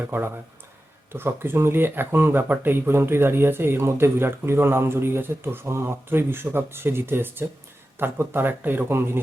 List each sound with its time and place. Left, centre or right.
0.1 s speech: right